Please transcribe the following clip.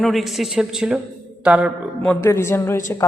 রিক্সি shape ছিল, তার মধ্যে রিজন রয়েছে।